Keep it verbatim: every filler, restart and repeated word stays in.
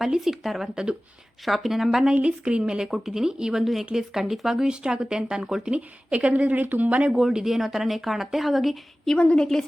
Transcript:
ಅಲ್ಲಿ ಸಿಗ್ತಾ ಇರುವಂಥದ್ದು. ಶಾಪಿನ ನಂಬರ್ನ ಇಲ್ಲಿ ಸ್ಕ್ರೀನ್ ಮೇಲೆ ಕೊಟ್ಟಿದ್ದೀನಿ. ಈ ಒಂದು ನೆಕ್ಲೆಸ್ ಖಂಡಿತವಾಗಿಯೂ ಇಷ್ಟ ಆಗುತ್ತೆ ಅಂತ ಅನ್ಕೊಳ್ತೀನಿ. ಯಾಕಂದರೆ ಇದರಲ್ಲಿ ತುಂಬಾನೇ ಗೋಲ್ಡ್ ಇದೆ ಅನ್ನೋ ಥರನೇ ಕಾಣುತ್ತೆ. ಹಾಗಾಗಿ ಈ ಒಂದು ನೆಕ್ಲೆಸ್.